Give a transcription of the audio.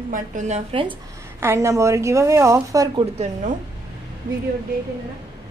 மட்டும்தான் friends. And நம்ம ஒரு give away offer கொடுத்துடணும். வீடியோ டேட் என்னன்னா?